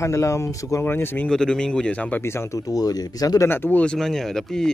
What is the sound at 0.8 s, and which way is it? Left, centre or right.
Speech, left.